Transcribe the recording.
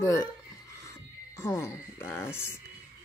But hold on, guys.